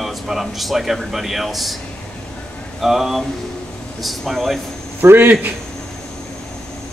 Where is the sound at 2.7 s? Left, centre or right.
Centre.